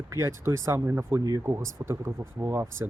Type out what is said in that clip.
5, той самий, на фоні якого сфотографувався.